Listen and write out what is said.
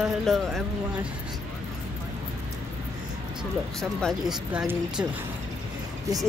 Hello everyone. So look, somebody is vlogging too. This